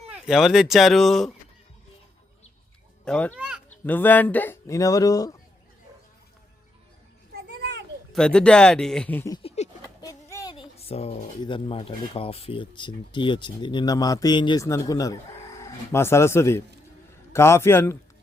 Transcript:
ఎవరు తెచ్చారు? ఎవరు? నువ్వే అంటే నేనెవరు? పెద్ద డాడీ. సో ఇదన్నమాట అండి, కాఫీ వచ్చింది, టీ వచ్చింది. నిన్న మా అత్తయ్య ఏం చేసింది అనుకున్నారు? మా సరస్వతి కాఫీ.